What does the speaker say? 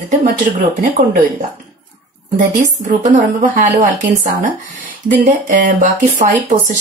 മറ്റൊരു ഗ്രൂപ്പിനെ കൊണ്ടുവരിക. That is group എന്ന് പറയുമ്പോൾ ഹാലോ ആൽക്കെയിൻസ് ആണ്. ഇതിന്റെ ബാക്കി 5 പൊസിഷൻ.